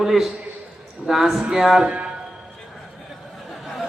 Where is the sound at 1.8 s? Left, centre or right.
Right.